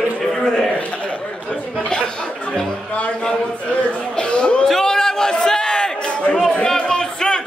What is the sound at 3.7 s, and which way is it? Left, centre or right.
Speech, left.